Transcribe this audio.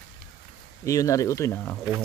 Iyon na rin utoy na kuha.